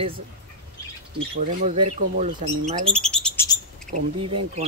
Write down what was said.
Y podemos ver cómo los animales conviven con